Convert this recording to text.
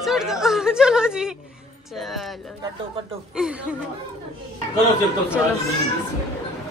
छोड़ दो, चलो जी, चलो। कटो कटो। चलो।